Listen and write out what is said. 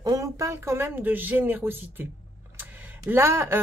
On nous parle quand même de générosité. Là,